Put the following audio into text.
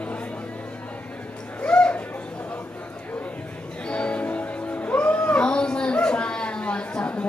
I was gonna try and like talk about.